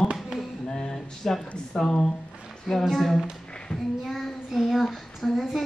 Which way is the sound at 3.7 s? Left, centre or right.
Left.